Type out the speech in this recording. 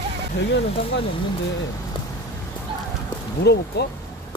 되면은 상관이 없는데 물어볼까?